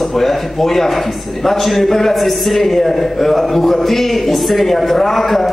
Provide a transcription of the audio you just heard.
Появяти по-ярки изцеления. Начали появляться исцеления от глухоты, исцеления от рака.